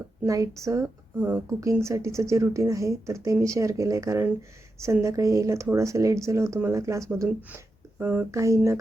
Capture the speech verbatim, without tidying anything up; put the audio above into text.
नाईटचं कुकिंगसाठीचं जे रुटीन आहे तर ते मी शेअर केलं आहे, कारण संध्याकाळी यायला थोडंसं लेट झालं होतं मला क्लासमधून. काहींना.